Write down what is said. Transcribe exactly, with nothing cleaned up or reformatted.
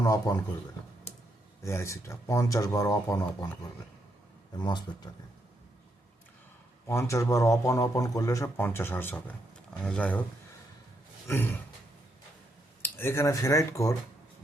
Of on করবে। এই আইসিটা পঞ্চাশ বার of on of on করবে। এই মসফেটটাকে পঞ্চাশ বার of on of on করলে সব পঞ্চাশ হার্টজ হবে। যাই হোক, এখানে ফেরাইট কোর।